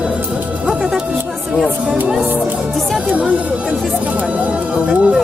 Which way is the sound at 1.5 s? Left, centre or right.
Centre.